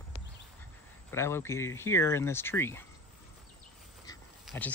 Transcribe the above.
But I located it here in this tree. I just